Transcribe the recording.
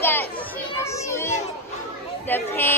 Got the shoes, the pants.